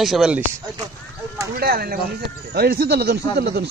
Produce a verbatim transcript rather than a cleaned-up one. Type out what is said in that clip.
বিয়াল্লিশ।